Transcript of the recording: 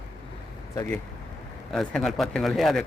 저기 생활 퍼팅을 해야 될.